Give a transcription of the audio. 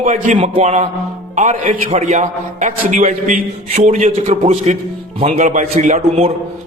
Bhaiji Makwana, RH Hadiya, ex DYSP, Shaurya Chakra પુરસ્કૃત મંગળભાઈ શ્રી લાડુમોર.